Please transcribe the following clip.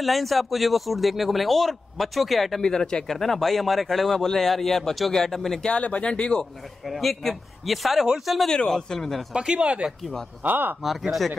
Line से आपको जो वो सूट देखने को मिलेंगे। और बच्चों के आइटम भी जरा चेक करते हैं ना, भाई हमारे खड़े हुए हैं, बोल रहे हैं यार यार बच्चों के आइटम भी नहीं। क्या हाल है भजन, ठीक हो? ये सारे होलसेल में दे रहे हो? होलसेल में दे रहे हैं। पक्की बात है? पक्की बात है। हाँ, मार्केट चेक।